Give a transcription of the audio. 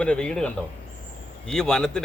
വീട് കണ്ടോ? ഈ വനത്തിന്റെ.